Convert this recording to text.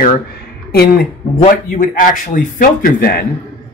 In what you would actually filter then.